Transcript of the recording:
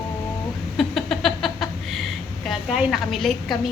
Kakain na kami, late kami.